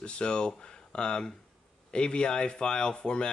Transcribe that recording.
So AVI file format.